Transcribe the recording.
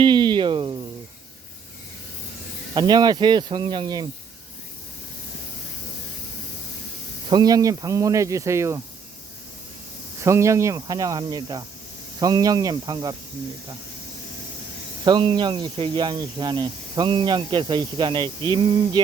이요. 안녕하세요, 성령님. 성령님 방문해 주세요. 성령님 환영합니다. 성령님 반갑습니다. 성령이셔 이 한 시간에 성령께서 이 시간에 임재.